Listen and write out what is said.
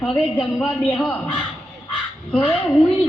હવે જમવા બેહ. હવે હું.